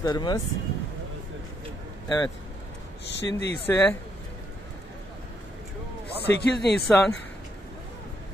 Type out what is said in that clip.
Evet. Şimdi ise 8 Nisan.